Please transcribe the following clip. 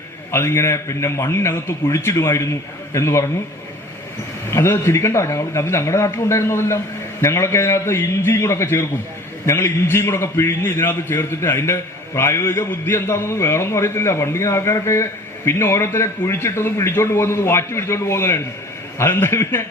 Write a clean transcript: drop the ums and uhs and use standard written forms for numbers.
അതിങ്ങനെ പിന്നെ മണ്ണിനകത്ത് കുഴിച്ചിടുമായിരുന്നു എന്ന് പറഞ്ഞു. അത് ചിരിക്കണ്ട, അത് ഞങ്ങളുടെ നാട്ടിലുണ്ടായിരുന്നതെല്ലാം. ഞങ്ങളൊക്കെ അതിനകത്ത് ഇഞ്ചിയും കൂടെ ഒക്കെ ചേർക്കും. ഞങ്ങൾ ഇഞ്ചിയും കൂടെ ഒക്കെ പിഴിഞ്ഞ് ഇതിനകത്ത് ചേർത്തിട്ട് അതിന്റെ പ്രായോഗിക ബുദ്ധി എന്താണെന്ന് വേറൊന്നും അറിയത്തില്ല. പണ്ടിങ്ങനെ ആൾക്കാരൊക്കെ പിന്നെ ഓരോരുത്തരെ കുഴിച്ചിട്ടത് പിടിച്ചോണ്ട് പോകുന്നത് വാറ്റി പിടിച്ചോണ്ട് പോകുന്നതായിരുന്നു. അതെന്താ പിന്നെ.